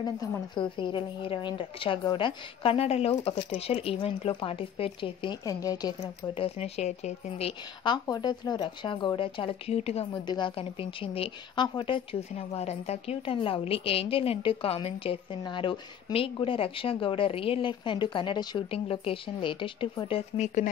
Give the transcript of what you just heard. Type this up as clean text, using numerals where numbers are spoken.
Manasu serial heroine Raksha Gowda కన్నడలో ఒక special ఈవెంట్లో పార్టిసిపేట్ చేసి ఎంజాయ్ చేసిన ఫొటోస్ని షేర్ చేసింది. ఆ ఫొటోస్లో రక్షా గౌడ చాలా క్యూట్గా ముద్దుగా కనిపించింది. ఆ ఫొటోస్ చూసిన వారంతా cute and lovely Angel అంటూ కామెంట్ చేస్తున్నారు. మీకు కూడా Raksha Gowda real life and Kannada shooting location latest photos మీకు.